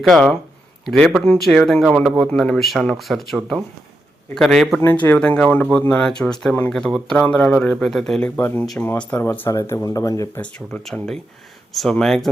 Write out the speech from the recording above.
ఇక రేపటి నుంచి ఏ విధంగా ఉండబోతుందనే విషయాన్ని ఒకసారి చూద్దాం. ఇక రేపటి నుంచి ఏ విధంగా ఉండబోతుందనేది చూస్తే మనకైతే ఉత్తరాంధ్రలో రేపైతే తేలికపాటి నుంచి మోస్తరు వర్షాలు అయితే ఉండవని చెప్పేసి చూడొచ్చండి. So maximum.